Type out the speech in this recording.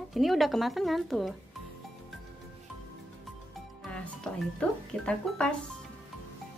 Ini udah kematangan tuh. Nah, setelah itu kita kupas.